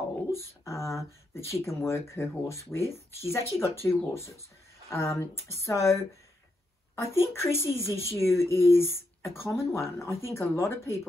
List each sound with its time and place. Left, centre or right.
0.3 s speech: left
7.0 s speech: left